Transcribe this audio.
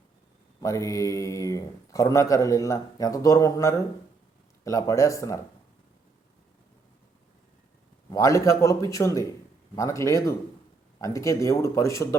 మరి కరుణాకరులు వెళ్ళినా ఎంత దూరం ఉంటున్నారు? ఇలా పడేస్తున్నారు. వాళ్ళకి ఆ కులపిచ్చి ఉంది, మనకు లేదు. అందుకే దేవుడు పరిశుద్ధ.